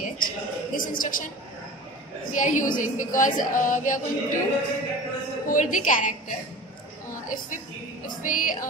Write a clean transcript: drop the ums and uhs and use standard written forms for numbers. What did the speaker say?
This instruction we are using because we are going to hold the character. If we